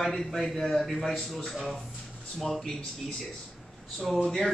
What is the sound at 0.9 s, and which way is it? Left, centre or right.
Speech, centre.